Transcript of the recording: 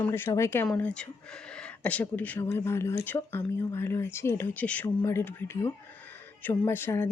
তোমরা সবাই কেমন আছো? আশা করি সবাই ভালো আছো, আমিও ভালো আছি। এটা হচ্ছে সোমবারের ভিডিও। সোমবার সারাদিন।